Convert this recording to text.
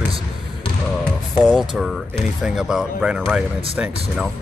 Fault or anything about Brandon Wright. I mean, it stinks, you know.